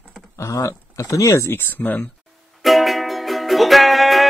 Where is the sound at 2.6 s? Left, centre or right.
Centre.